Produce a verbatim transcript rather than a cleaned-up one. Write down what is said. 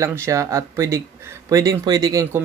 Lang siya at pwede, pwedeng pwede kayong.